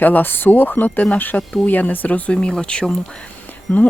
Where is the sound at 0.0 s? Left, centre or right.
Left; by 2.9 s centre.